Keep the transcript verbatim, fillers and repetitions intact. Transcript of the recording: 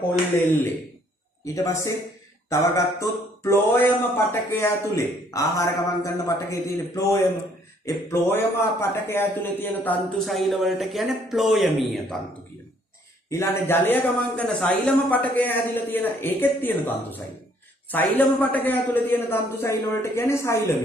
පොල් එල්ලේ. ඊට පස්සේ තව ගත්තොත් ෆ්ලෝයම පටකය ඇතුලේ ආහාර ගමන් කරන පටකයේ තියෙන ෆ්ලෝයම. ඒ ෆ්ලෝයම පටකය ඇතුලේ තියෙන තන්තු සෛල වලට කියන්නේ ෆ්ලෝයමීය තන්තු කියලා. ඊළඟට ජලය ගමන් කරන සෛලම පටකය හැදිලා තියෙන ඒකෙත් තියෙන තන්තු සෛල. සෛලම පටකය ඇතුලේ තියෙන තන්තු සෛල වලට කියන්නේ සෛලමීය.